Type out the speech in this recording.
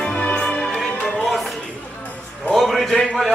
День, дорослі! Добрий день, малята!